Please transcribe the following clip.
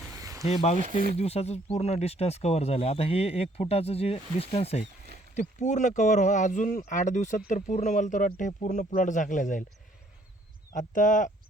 हे 22-23 दिवसाचंच पूर्ण distance cover झालं. आता हे 1 फुटाचं जे डिस्टन्स आहे ते पूर्ण कवर हो अजून 8 दिवसात तर पूर्ण मला तर वाटतं हे पूर्ण प्लॉट झाकला जाईल. आता.